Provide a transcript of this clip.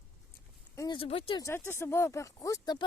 Не забудьте взяти з собою перекус та.